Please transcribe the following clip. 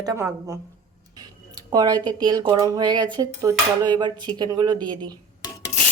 মাখবো। কড়াইতে তেল গরম হয়ে গেছে, তো চলো এবার চিকেনগুলো দিয়ে দিই।